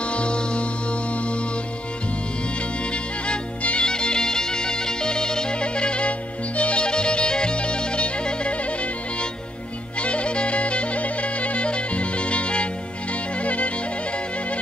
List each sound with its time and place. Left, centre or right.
0.0 s music: left
2.9 s music: left
9.9 s music: left